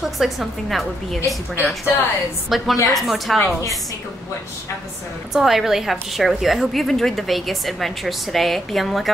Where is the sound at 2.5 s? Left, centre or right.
Centre.